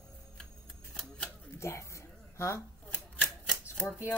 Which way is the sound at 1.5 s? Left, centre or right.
Left.